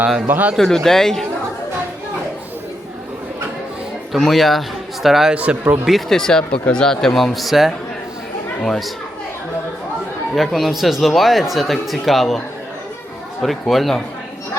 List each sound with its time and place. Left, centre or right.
0.3 s speech: right
0.5 s speech: centre
4.1 s speech: centre
5.3 s speech: centre
5.8 s speech: centre
10.3 s speech: centre
13.4 s speech: centre